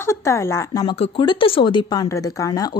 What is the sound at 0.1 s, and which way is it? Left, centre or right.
A woman's voice, centre.